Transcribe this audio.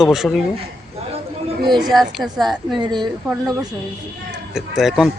বছর হইব? বিয়ে হয়েছে আজকে মেয়ের 15 বছর হয়েছে। তো এখন।